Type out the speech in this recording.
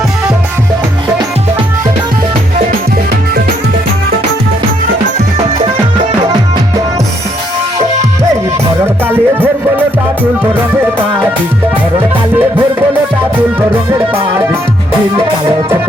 এই ভরণ কালে ভোর বলো তা তুলবো রঙের পাদি, ভরণ কালে ভোর বলো তা তুলবো রঙের পাদি, দিন কালো।